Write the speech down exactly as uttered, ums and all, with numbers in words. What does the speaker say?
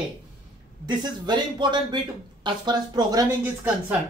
This is very important bit as far as programming is concerned.